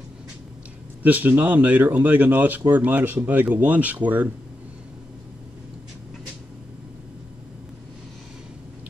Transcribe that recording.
This denominator, omega naught squared minus omega 1 squared,